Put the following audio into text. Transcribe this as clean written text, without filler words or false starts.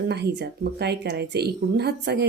नाही जात. मग काय करायचं, इकडून हातचा घ्यायचा.